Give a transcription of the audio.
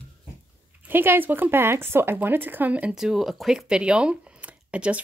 Hey guys, welcome back. So I wanted to come and do a quick video. I just